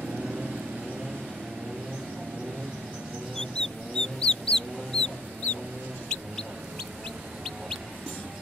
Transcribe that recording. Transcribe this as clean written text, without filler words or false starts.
(no speech)